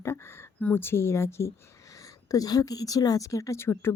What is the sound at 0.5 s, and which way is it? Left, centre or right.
Speech, centre.